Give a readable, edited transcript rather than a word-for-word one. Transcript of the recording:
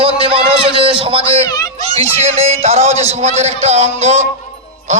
মানুষও যে সমাজে পিছিয়ে নেই, তারাও যে সমাজের একটা অঙ্গ।